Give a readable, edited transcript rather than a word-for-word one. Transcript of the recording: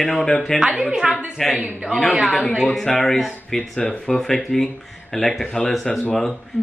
10 out of 10. I think we have this framed. You know, because both saris fits perfectly. I like the colors as well.